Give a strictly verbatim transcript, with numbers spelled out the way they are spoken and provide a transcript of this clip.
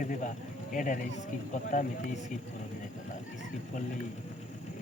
দিবা, এটারে স্কিপ করতাম, এতে স্কিপ করে যেত না, স্কিপ করলেই।